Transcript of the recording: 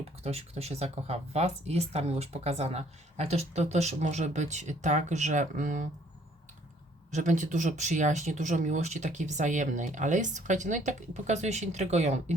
Lub ktoś, kto się zakocha w Was. Jest ta miłość pokazana, ale to też może być tak, że będzie dużo przyjaźni, dużo miłości takiej wzajemnej, ale jest, słuchajcie, no i tak pokazuje się intrygująco.